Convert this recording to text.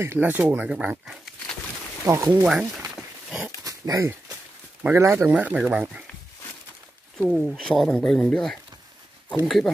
Lá xô này các bạn, to khủng hoảng. Đây, mà cái lá trong mát này các bạn, chú so bằng tay mình biết rồi, khủng khiếp không?